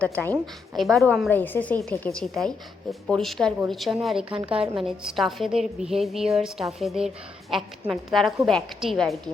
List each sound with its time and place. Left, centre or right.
0.0 s a woman's voice: centre
4.5 s a woman's voice: right
4.8 s a woman's voice: centre